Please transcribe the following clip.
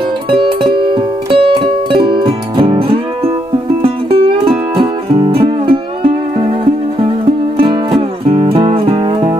(no speech)